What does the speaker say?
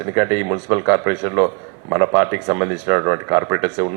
ఎందుకంటే ఈ మున్సిపల్ కార్పొరేషన్లో మన పార్టీకి సంబంధించినటువంటి కార్పొరేటర్స్.